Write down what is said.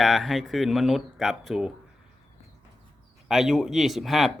ให้คลื่นมนุษย์กลับสู่ อายุ 25